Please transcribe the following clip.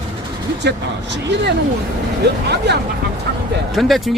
미쳤다. 이래놓으면 왜 압이 안 차는데. 근데 중요.